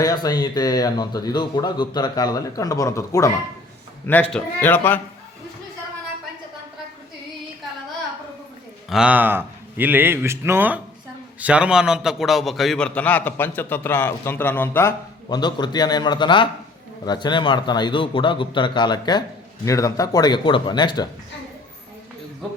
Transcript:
ಸಂಹಿತೆ ಅನ್ನುವಂಥದ್ದು, ಇದು ಕೂಡ ಗುಪ್ತರ ಕಾಲದಲ್ಲಿ ಕಂಡು ಬರುವಂಥದ್ದು. ಕೂಡಮ್ಮ, ನೆಕ್ಸ್ಟ್ ಹೇಳಪ್ಪ. ವಿಷ್ಣು ಶರ್ಮನ ಪಂಚತಂತ್ರ ಕೃತಿಯು ಈ ಕಾಲದ ಅಪರೂಪ ಕೃತಿ. ಹಾಂ, ಇಲ್ಲಿ ವಿಷ್ಣು ಶರ್ಮ ಅನ್ನುವಂಥ ಕೂಡ ಒಬ್ಬ ಕವಿ ಬರ್ತಾನ. ಆತ ಪಂಚತಂತ್ರ ತಂತ್ರ ಅನ್ನುವಂಥ ಒಂದು ಕೃತಿಯನ್ನು ಏನು ಮಾಡ್ತಾನ? ರಚನೆ ಮಾಡ್ತಾನ. ಇದು ಕೂಡ ಗುಪ್ತರ ಕಾಲಕ್ಕೆ ನೀಡಿದಂಥ ಕೊಡುಗೆ. ಕೂಡಪ್ಪ, ನೆಕ್ಸ್ಟ್.